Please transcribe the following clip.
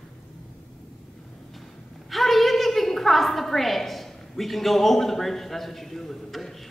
How do you think we can cross the bridge? We can go over the bridge. That's what you do with the bridge.